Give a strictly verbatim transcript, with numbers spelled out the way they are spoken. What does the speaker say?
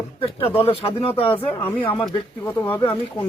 প্রত্যেকটা দলের স্বাধীনতা আছে। আমি আমার ব্যক্তিগতভাবে আমি কোন।